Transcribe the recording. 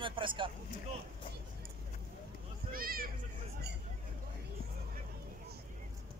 Преска.